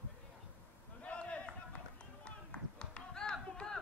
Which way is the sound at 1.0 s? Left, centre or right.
Centre.